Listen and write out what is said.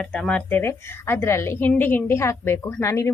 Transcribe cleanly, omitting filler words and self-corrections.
ಮಾಡ್ತೇವೆ, ಅದರಲ್ಲಿ ಹಿಂಡಿ ಹಿಂಡಿ ಹಾಕಬೇಕು. ನಾನಿಲ್ಲಿ.